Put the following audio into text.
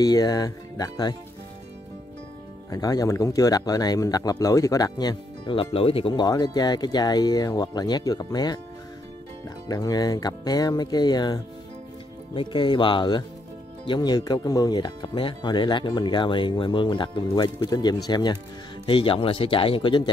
Đi đặt thôi. Hồi đó giờ mình cũng chưa đặt loại này, mình đặt lập lưỡi thì có đặt nha. Lập lưỡi thì cũng bỏ cái chai hoặc là nhét vô cặp mé, đặt đặng cặp mé mấy cái bờ á, giống như có cái mương vậy đặt cặp mé. Thôi để lát nữa mình ra ngoài mương mình đặt rồi mình quay cho cô chú anh chị mình xem nha. Hy vọng là sẽ chạy nha cô chú anh chị.